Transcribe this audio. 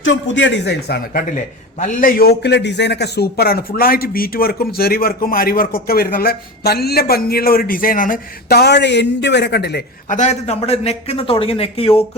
ഏറ്റവും പുതിയ ഡിസൈൻസ് ആണ്, കണ്ടില്ലേ? നല്ല യോക്കിലെ ഡിസൈനൊക്കെ സൂപ്പറാണ്. ഫുള്ളായിട്ട് ബീറ്റ് വർക്കും ജെറി വർക്കും അരി വർക്കും ഒക്കെ വരുന്നുള്ള നല്ല ഭംഗിയുള്ള ഒരു ഡിസൈനാണ്. താഴെ എൻഡ് വരെ കണ്ടില്ലേ? അതായത് നമ്മുടെ നെക്കിന്ന് തുടങ്ങി നെക്ക് യോക്ക്.